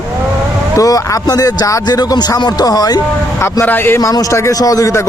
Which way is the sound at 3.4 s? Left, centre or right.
Left.